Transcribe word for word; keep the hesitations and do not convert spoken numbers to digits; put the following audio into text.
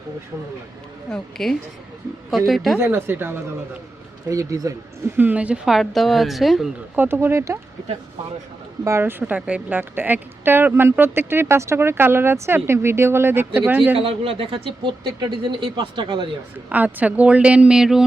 খুবই সুন্দর লাগে। ওকে, কত এটা? ডিজাইন আছে, এটা আলাদা আলাদা, এই যে ডিজাইন। হুম, এই যে ফাড় দেওয়া আছে। হ্যাঁ, সুন্দর। কত করে এটা? এটা বারোশো টাকা। বারোশো টাকা এই ব্ল্যাকটা। এক একটা মানে প্রত্যেকটারই পাঁচটা করে কালার আছে, আপনি ভিডিও কলে দেখতে পারেন। আপনাকে যে কালারগুলো দেখাচ্ছি প্রত্যেকটা ডিজাইন এই পাঁচটা কালারই আছে। আচ্ছা, গোল্ডেন, মেরুন।